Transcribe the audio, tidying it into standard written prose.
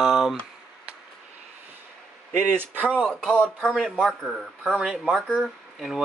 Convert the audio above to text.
It is called Permanent Marker. Permanent Marker, and